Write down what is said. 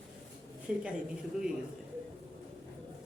সেই কাহিনী শুরু হয়ে গেছে।